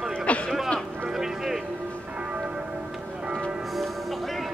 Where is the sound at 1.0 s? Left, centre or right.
Centre.